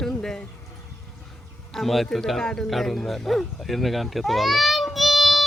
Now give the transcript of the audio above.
দেয়। মা তো কার্টুন দেয় না, এর গানটি এত ভালো।